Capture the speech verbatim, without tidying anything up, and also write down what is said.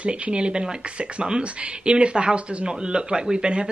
It's literally nearly been like six months. Even if the house does not look like we've been here for